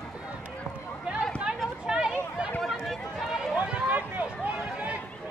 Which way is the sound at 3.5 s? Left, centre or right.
Right.